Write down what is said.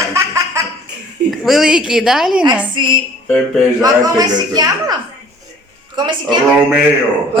Великий, да, Аліна? Eh sì. È pesante. Ma come si chiama? Come si chiama? Romeo.